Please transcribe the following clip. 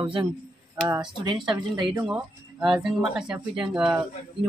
जों स्टुडेन्ट हिसाबै जों दायो दङ। जों माखासेया फैदों।